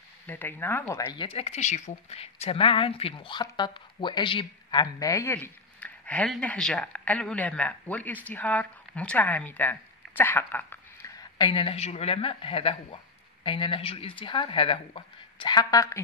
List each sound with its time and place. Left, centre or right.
0.3 s speech: centre